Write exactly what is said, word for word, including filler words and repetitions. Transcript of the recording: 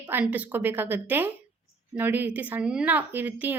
ಅಂಟಿಸ್ಕೋಬೇಕಾಗತ್ತೆ. ನೋಡಿ, ಈ ರೀತಿ ಸಣ್ಣ ಈ ರೀತಿ.